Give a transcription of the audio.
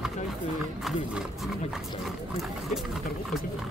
チャイスグルメ入ってきたよ。え、入ってる。